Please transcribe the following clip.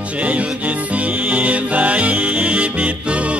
Cheio de cinza e bituca.